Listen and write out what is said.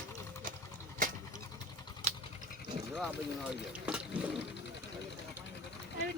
જો આ બાજુ આવી ગયો.